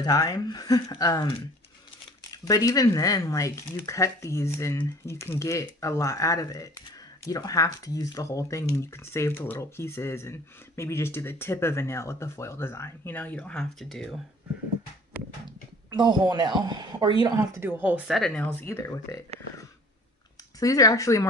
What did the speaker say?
Time. But even then, like, you cut these and you can get a lot out of it. You don't have to use the whole thing, and you can save the little pieces and maybe just do the tip of a nail with the foil design. You know, you don't have to do the whole nail, or you don't have to do a whole set of nails either with it. So these are actually more